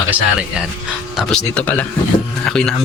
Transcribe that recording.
Kasari, yan. Tapos dito pala, yan, ako'y na.